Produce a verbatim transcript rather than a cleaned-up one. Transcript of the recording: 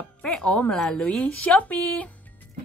P O melalui Shopee.